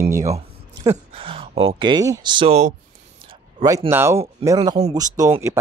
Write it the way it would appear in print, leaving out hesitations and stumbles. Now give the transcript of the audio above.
Inyo. Okay? So, right now, meron akong gustong.